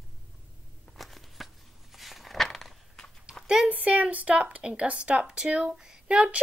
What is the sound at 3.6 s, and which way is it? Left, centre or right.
A child's voice, right.